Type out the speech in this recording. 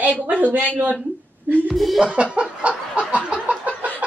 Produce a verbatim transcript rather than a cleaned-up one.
Em cũng mất hứng với anh luôn.